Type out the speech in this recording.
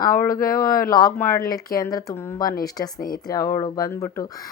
ಅವಳಿಗೆ ಲಾಗ್ ಮಾಡಲಿಕ್ಕೆ ಅಂದರೆ ತುಂಬಾ ಇಷ್ಟ ಸ್ನೇಹಿತರೆ. ಅವಳು ಬಂದ್ಬಿಟ್ಟು.